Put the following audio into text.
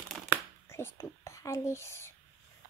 Crystal Palace.